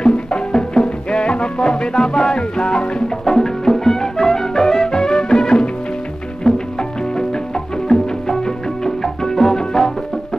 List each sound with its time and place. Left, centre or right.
0.0 s music: left
3.3 s music: centre